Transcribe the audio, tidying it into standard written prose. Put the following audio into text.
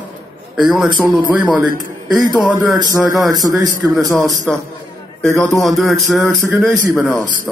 Ei oleks olnud võimalik ei 1918. Aasta ega 1991. Aasta.